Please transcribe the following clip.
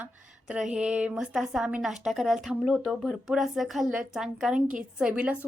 तर हे मस्त असं आम्ही नाश्ता करायला थांबलो होतो. भरपूर असं खाल्लं चांग, कारण की चवीला.